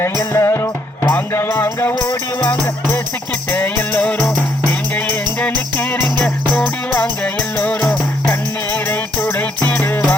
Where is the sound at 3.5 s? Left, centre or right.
Left.